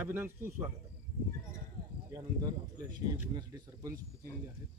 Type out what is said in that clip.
अभिनंदन, सुस्वागतम. यानंतर आपल्याशी बोलण्यासाठी सरपंच प्रतिनिधी आहेत.